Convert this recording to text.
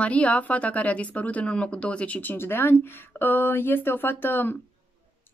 Maria, fata care a dispărut în urmă cu 25 de ani, este o fată.